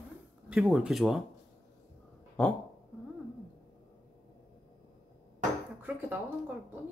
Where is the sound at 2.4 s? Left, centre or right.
Centre.